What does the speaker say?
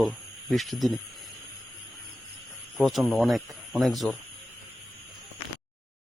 বৃষ্টির দিনে প্রচন্ড, অনেক অনেক জল।